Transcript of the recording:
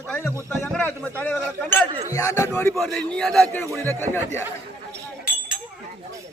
கையில குத்தா எங்கடா இது தலைவர் கண்டாட்டி. நீ ஏன்டா நோடி போடுற? நீ ஏன்டா கீழே குடிக்கிற கண்ணாட்டியா?